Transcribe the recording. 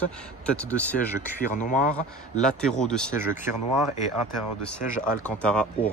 Tête de siège cuir noir, latéraux de siège cuir noir et intérieur de siège Alcantara orange.